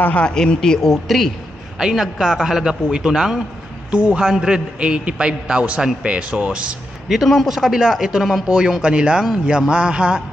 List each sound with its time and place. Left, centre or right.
0.0 s speech: left
0.8 s speech: centre
1.8 s a man's voice: centre
3.9 s a man's voice: right
4.3 s a man's voice: centre
4.7 s a man's voice: right
7.1 s a man's voice: centre; by 10.2 s right